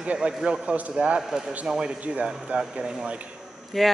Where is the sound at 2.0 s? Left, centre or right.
Right.